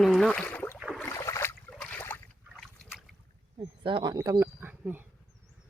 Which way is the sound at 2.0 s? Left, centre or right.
Left.